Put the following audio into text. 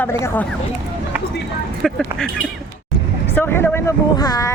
Babalik ako. So, hello and mabuhay!